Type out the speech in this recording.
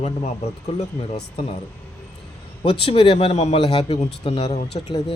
మా బ్రతుకుల్లోకి మీరు వస్తున్నారు. వచ్చి మీరు ఏమైనా మమ్మల్ని హ్యాపీగా ఉంచుతున్నారా? ఉంచట్లేదే.